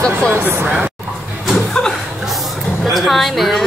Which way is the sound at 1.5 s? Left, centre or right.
Centre.